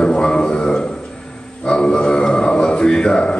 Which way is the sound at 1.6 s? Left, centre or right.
Left.